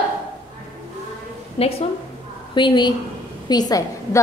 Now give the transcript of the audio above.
Next one. Huy, Huy, Huy say. The.